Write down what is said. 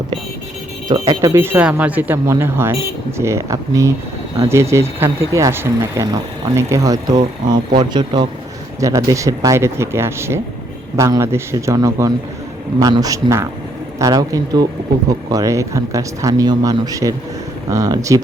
তো একটা বিষয় আমার যেটা মনে হয় যে আপনি যে যেখান থেকে আসেন না কেন, অনেকে হয়তো পর্যটক যারা দেশের বাইরে থেকে আসে, বাংলাদেশের জনগণ মানুষ না, তারাও কিন্তু উপভোগ করে এখানকার স্থানীয় মানুষের জীবন।